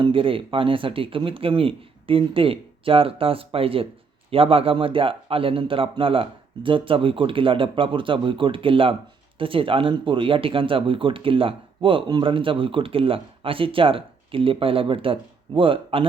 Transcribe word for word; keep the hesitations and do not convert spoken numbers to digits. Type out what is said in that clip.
मंदिरे पाहण्यासाठी कमीत कमी तीन ते चार तास पाहिजेत. या भागामध्ये आल्यानंतर आपणाला जतचा भुईकोट किल्ला, डफळापूरचा भुईकोट किल्ला, तसेच आनंदपूर या ठिकाणचा भुईकोट किल्ला व उमराणीचा भुईकोट किल्ला असे चार किल्ले पाहायला भेटतात व आनंद.